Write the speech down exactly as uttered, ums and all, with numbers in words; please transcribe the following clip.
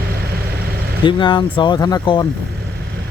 ทีมงานสธนกร